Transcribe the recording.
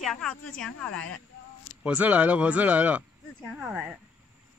强号，自强号来了。火车来了，火车来了。自强号来了。